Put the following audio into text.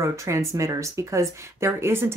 Neurotransmitters because there isn't